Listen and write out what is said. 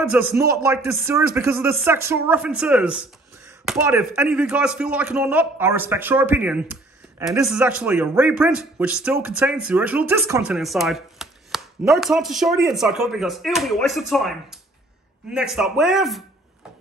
Does not like this series because of the sexual references. But if any of you guys feel like it or not, I respect your opinion. And this is actually a reprint, which still contains the original disc content inside. No time to show the inside copy because it'll be a waste of time. Next up, we have...